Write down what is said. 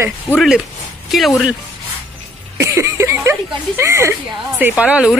உருளு, கீழே உருள். சரி பரவாயில்ல.